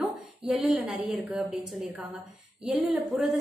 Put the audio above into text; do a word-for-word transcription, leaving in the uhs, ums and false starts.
எள்ளுல நிறைய இருக்கு அப்படின்னு சொல்லியிருக்காங்க. எள்ளுல புரத